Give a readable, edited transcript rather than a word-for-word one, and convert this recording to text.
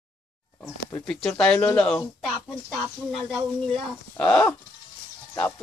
Oh, picture tayo, Lola, oh. Tapon-tapon na daw nila. Ah! Tapos.